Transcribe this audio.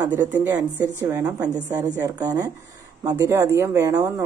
മധുരത്തിന്റെ അനുസരിച്ച് വേണം പഞ്ചസാര ചേർക്കാൻ. മധുരം അധികം വേണമെന്നുള്ള.